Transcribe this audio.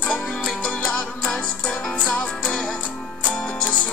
Hope you make a lot of nice friends out there. But just